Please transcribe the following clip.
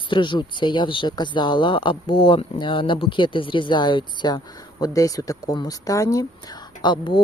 Стрижуться, я вже казала, або на букети зрізаються от десь у такому стані, або